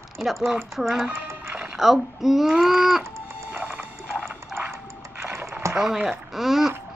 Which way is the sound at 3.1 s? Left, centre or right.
Right.